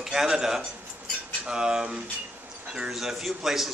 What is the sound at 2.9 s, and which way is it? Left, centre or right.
Speech, centre.